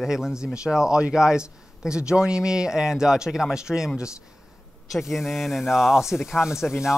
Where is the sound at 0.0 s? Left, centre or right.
Centre.